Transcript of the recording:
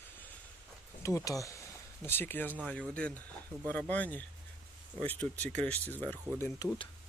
Тут, наскільки я знаю, один в барабані. Ось тут ці кришці зверху, один тут.